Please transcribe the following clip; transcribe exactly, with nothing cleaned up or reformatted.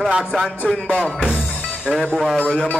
Clarks and Timber. Hey boy, where your